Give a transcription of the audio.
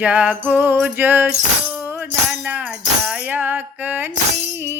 જાગો જશોદાના જાયા કનૈયા.